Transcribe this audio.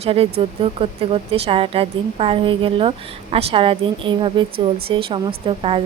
সংসারে যুদ্ধ করতে করতে সারাটা দিন পার হয়ে গেল। আর সারাদিন এইভাবে চলছে সমস্ত কাজ।